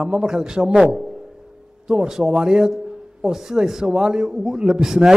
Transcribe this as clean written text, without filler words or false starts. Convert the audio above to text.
Ama markaad gasho mall, dumar Soomaaliyeed oo siday Soomaaliya ugu labisnaayeen.